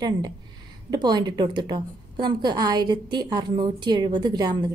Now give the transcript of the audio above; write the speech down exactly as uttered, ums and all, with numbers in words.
രണ്ട്. എന്നിട്ട് പോയിന്റ് ഇട്ട് കൊടുത്തിട്ടോ. അപ്പോൾ നമുക്ക് ആയിരത്തി അറുന്നൂറ്റി എഴുപത് ഗ്രാം എന്ന് കിട്ടും.